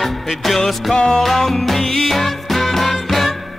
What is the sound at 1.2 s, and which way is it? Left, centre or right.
Music, centre.